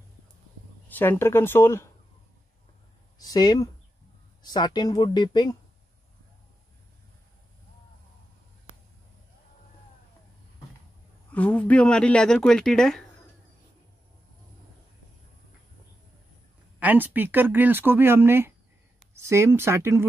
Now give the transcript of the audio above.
Centre console same satin wood dipping. Roof भी हमारी leather quilted है and speaker grills को भी हमने same satin wood.